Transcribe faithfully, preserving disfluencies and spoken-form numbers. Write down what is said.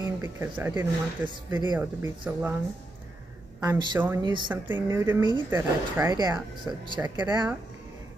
Because I didn't want this video to be so long. I'm showing you something new to me that I tried out, so check it out.